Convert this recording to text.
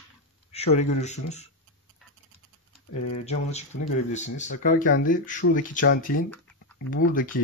Şöyle görürsünüz. Camın çıktığını görebilirsiniz. Takarken de şuradaki çentiğin buradaki